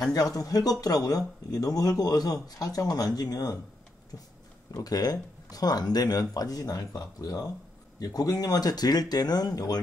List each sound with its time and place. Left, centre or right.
0.1 s speech: left
4.7 s speech: left